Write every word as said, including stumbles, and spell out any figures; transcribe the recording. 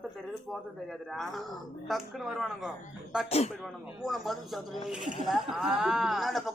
தெரியாது, போறதும் தெரியாதுடா. டக்குன்னு வருவானுங்க, டக்குன்னு போயிடுவானுங்க. பூனை பதில் சோத்துல. ஆ. என்னடா?